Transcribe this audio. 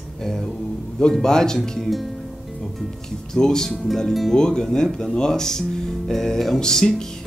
O Yogi Bhajan, que trouxe o Kundalini Yoga, né, para nós, é um Sikh.